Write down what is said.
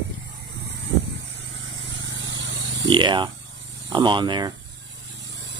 Yeah, I'm on there.